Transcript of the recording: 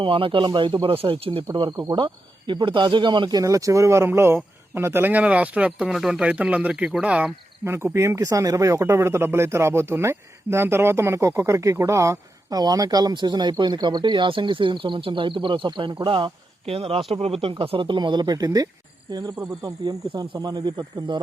వానాకాలం రైతు భరోసా ఇచ్చింది ఇప్పటి వరకు కూడా. ఇప్పుడు తాజాగా మనకి నెల చివరి వారంలో మన తెలంగాణ రాష్ట్ర వ్యాప్తంగా ఉన్నటువంటి రైతులందరికీ కూడా మనకు పీఎం కిసాన్ 21వ విడత డబ్బులు అయితే రాబోతున్నాయి. దాని తర్వాత మనకు ఒక్కొక్కరికి కూడా వానాకాలం సీజన్ అయిపోయింది కాబట్టి యాసంగి సీజన్ సంబంధించిన రైతు భరోసా పైన కూడా కేంద్ర రాష్ట్ర ప్రభుత్వం కసరత్తులు మొదలుపెట్టింది. కేంద్ర ప్రభుత్వం పీఎం కిసాన్ సమ్మాన్ నిధి పథకం ద్వారా.